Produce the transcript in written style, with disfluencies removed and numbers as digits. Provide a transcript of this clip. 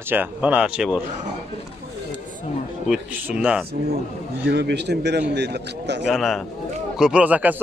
Archa, mana archa bor. 30 so'mdan. 25dan beraman dedilar 40 tasi. Ana ko'proq zakaz.